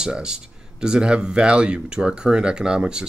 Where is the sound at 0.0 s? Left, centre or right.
Centre.